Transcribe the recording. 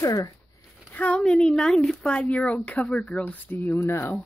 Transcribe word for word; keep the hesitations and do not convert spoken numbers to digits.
How many ninety-five-year-old cover girls do you know?